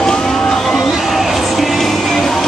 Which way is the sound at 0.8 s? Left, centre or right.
Centre.